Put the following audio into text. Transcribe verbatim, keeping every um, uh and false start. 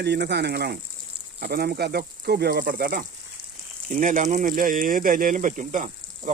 അലിയുന്ന സാധനങ്ങളാണ്. അപ്പൊ നമുക്ക് അതൊക്കെ ഉപയോഗപ്പെടുത്താം കേട്ടോ. ഇന്ന ഇല്ലാന്നൊന്നുമില്ല, ഏത് ഇലയിലും പറ്റും കേട്ടോ.